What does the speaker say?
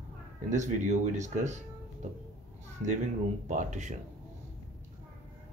In this video we discuss the living room partition.